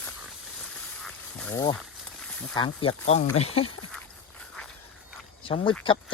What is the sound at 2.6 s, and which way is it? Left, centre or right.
A man's voice, centre.